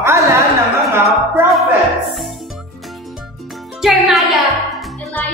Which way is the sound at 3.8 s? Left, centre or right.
Centre.